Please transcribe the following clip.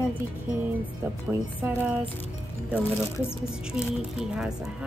Candy canes, the poinsettias, the little Christmas tree. He has a hat.